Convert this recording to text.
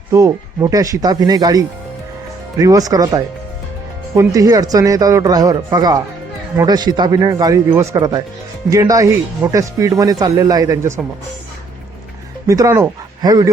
तो मोठ्या शिताफीने गाडी रिव्हर्स करत आहे. कोणतीही अडचण येता तो ड्रायव्हर बघा मोठ्या शिताफीने गाडी रिव्हर्स करत आहे. गेंडाही मोठ्या स्पीडमध्ये चाललेला आहे त्यांच्यासमोर. मित्रांनो, ह्या व्हिडिओ.